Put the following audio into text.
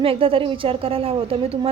तुम्ही एकदा तरी विचार करायला हवं होतं. मी तुम्हाला.